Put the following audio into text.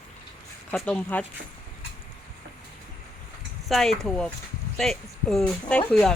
ข้าวต้มผัด ไส้ถั่วไส้เผือก